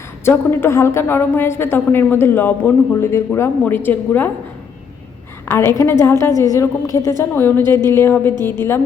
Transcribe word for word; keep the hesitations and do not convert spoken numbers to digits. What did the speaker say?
যখন একটু হালকা নরম হয়ে আসবে তখন এর মধ্যে লবণ, হলুদের গুঁড়া, মরিচের গুঁড়া, আর এখানে ঝালটা যে যেরকম খেতে চান ওই অনুযায়ী দিলে হবে, দিয়ে দিলাম।